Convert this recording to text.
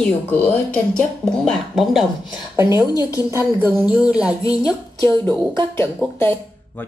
Nhiều cửa tranh chấp bóng bạc, bóng đồng. Và nếu như Kim Thanh gần như là duy nhất chơi đủ các trận quốc tế. Và.